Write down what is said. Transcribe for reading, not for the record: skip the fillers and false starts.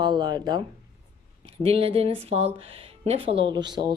Fallarda dinlediğiniz fal ne falı olursa olsun.